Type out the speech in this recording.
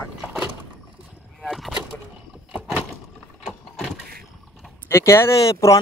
ये क्या है, पुराना।